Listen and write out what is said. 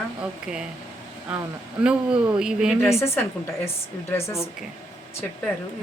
Okay, అవును. నువ్వు ఇవేమి? డ్రెస్సెస్ అనుకుంటా. Yes, dresses. చెప్పారు.